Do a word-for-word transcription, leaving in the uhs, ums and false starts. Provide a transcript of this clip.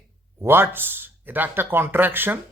হোয়াটস, এটা একটা কন্ট্রাকশন।